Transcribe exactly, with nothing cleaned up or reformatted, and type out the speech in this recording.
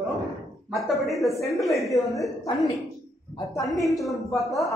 வரும். மற்றபடி இந்த சென்டரில் இருக்கிறது வந்து தண்ணி. அது தண்ணின்னு சொல்ல பார்த்தா.